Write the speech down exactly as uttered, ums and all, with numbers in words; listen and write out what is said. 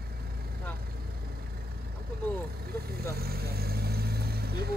자, 아무튼 뭐 이렇습니다. 자, 일부.